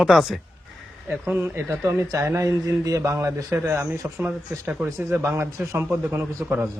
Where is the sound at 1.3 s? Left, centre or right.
Right.